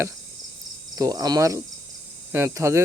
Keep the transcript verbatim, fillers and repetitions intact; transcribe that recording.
তো আমার তাদের।